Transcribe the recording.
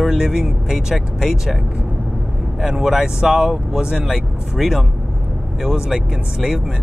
Were living paycheck to paycheck. And what I saw wasn't like freedom, it was like enslavement.